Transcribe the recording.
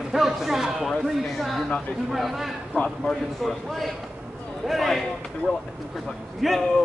For us, and you're not making enough profit margins for us to And we're like, no.